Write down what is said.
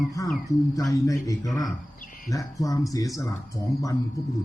ภาคภูมิใจในเอกราช และความเสียสละของบรรพบุรุษ